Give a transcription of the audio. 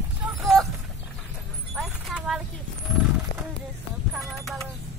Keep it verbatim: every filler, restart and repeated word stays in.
Socorro! Olha esse cavalo aqui. Meu Deus do céu, o cavalo balança.